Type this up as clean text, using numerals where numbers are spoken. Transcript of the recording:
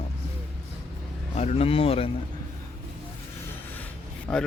അരുണെന്ന് പറയുന്നത്.